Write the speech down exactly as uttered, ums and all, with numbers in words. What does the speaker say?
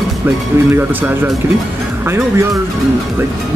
Like in regard to Slash Valkyrie. I know we are like.